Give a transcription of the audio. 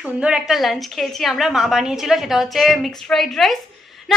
সুন্দর একটা লাঞ্চ খেয়েছি আমরা, মা বানিয়েছিল, সেটা হচ্ছে mixed fried rice. না।